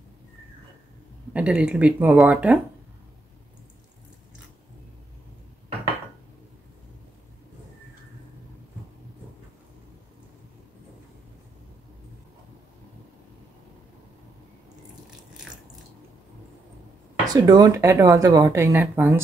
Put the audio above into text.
Add a little bit more water. So don't add all the water in at once.